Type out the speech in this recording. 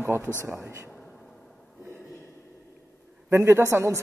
Gottes Reich. Wenn wir das an uns